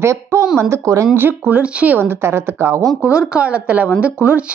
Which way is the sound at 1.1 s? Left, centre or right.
Right.